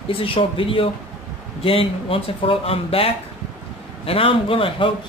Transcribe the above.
It's a short video. Again, once and for all, I'm back and I'm gonna help.